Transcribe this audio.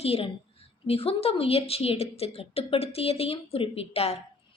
மிகுந்த முயற்சி எடுத்து கட்டுப்படுத்தியதையும் குறிப்பிட்டார்.